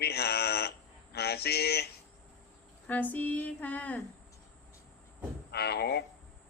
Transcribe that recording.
มี 5 54 54 ค่ะ 56